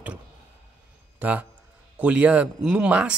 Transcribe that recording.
Tá? Colhia no máximo.